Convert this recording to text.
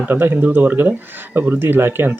ಅಂತ, ಹಿಂದುಳಿದ ವರ್ಗದ ಅಭಿವೃದ್ಧಿ ಇಲಾಖೆ ಅಂತ.